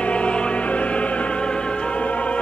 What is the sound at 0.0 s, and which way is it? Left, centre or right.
Music, left.